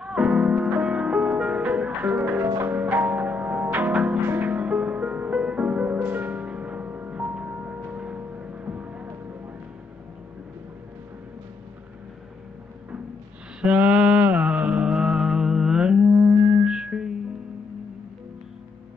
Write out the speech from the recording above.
Southern trees.